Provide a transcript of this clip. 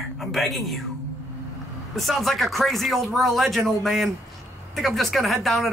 I'm begging you. This sounds like a crazy old rural legend, old man. I think I'm just gonna head down to